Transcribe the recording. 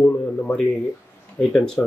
அந்த மாதிரி ஐட்டம்ஸ்லாம்.